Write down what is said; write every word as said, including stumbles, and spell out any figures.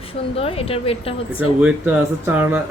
সুন্দর। এটার ওয়েটটা হচ্ছে? এটা ওয়েটটা আছে চার আনা।